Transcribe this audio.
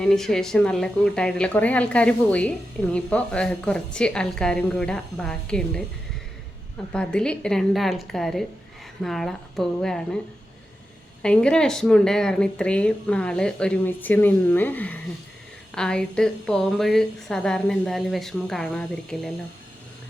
അതിന് ശേഷം നല്ല കൂട്ടായിട്ടുള്ള കുറേ ആൾക്കാർ പോയി. ഇനിയിപ്പോൾ കുറച്ച് ആൾക്കാരും കൂടെ ബാക്കിയുണ്ട്. അപ്പോൾ അതിൽ രണ്ടാൾക്കാർ നാളെ പോവുകയാണ്. ഭയങ്കര വിഷമമുണ്ട്, കാരണം ഇത്രയും നാൾ ഒരുമിച്ച് നിന്ന് ആയിട്ട് പോകുമ്പോൾ സാധാരണ എന്തായാലും വിഷമം കാണാതിരിക്കില്ലല്ലോ.